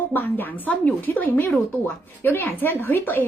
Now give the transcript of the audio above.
คบางอย่างซ่อนอยู่ที่ตัวเองไม่รู้ตัวยกตัวอย่างเช่นเฮ้ยตัวเอง